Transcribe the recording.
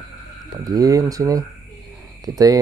Pagin sini. Kita